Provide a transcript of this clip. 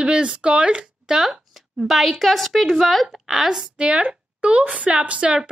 Is called the bicuspid valve as their two flaps are